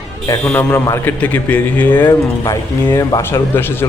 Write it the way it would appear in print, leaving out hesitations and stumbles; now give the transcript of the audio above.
এখন আমরা মার্কেট থেকে বেরিয়ে বাইক নিয়ে বাসার উদ্দেশ্যে চলে।